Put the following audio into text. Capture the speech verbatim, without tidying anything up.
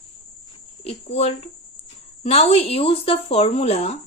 Equal to, now we use the formula.